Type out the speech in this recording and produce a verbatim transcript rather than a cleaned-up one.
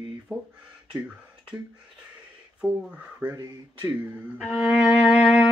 Four, two, two, four, ready, two.